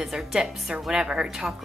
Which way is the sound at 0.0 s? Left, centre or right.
Centre.